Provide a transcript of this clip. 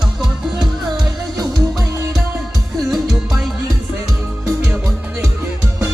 ก่อนเพื่อนเอ่ยและอยู่ไม่ได้ คืนอยู่ไปยิ่งเซ็งเมียบ่นเย่งเย่ง